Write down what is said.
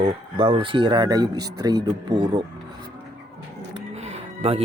Bawal sira na yung stray ng puro.